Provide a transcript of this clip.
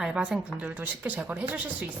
알바생 분들도 쉽게 제거를 해주실 수 있어요.